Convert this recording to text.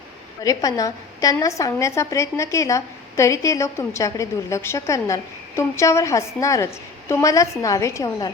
खरेपणा त्यांना सांगण्याचा प्रयत्न केला तरी ते लोक तुमच्याकडे दुर्लक्ष करणार, तुमच्यावर हसणारच, तुम्हालाच नावे ठेवणार.